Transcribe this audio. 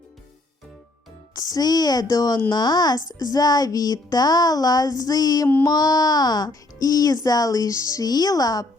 Це до нас завітала зима і залишила.